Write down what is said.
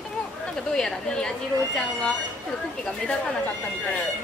でもなんかどうやらね、やじろうちゃんはちょっとコケが目立たなかったみたいですね。